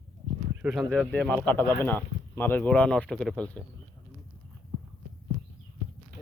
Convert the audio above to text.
সুশান্ত দিয়ে মাল কাটা যাবে না, মালের গোড়া নষ্ট করে ফেলছে।